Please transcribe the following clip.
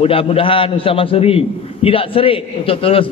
Mudah-mudahan Ustaz Masuri tidak serik untuk terus.